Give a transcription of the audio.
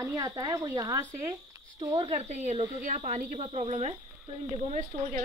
पानी आता है वो यहाँ से स्टोर करते हैं ये लोग, क्योंकि यहाँ पानी की बहुत प्रॉब्लम है, तो इन डिब्बों में स्टोर किया।